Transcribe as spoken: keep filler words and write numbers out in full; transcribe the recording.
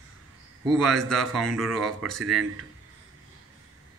Who was the founder of President?